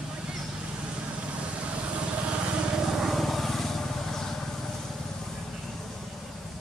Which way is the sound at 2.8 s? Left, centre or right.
Centre.